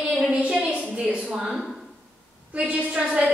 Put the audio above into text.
In Indonesian is this one, which is translated.